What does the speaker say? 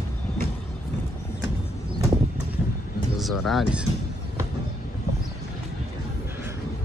Os horários.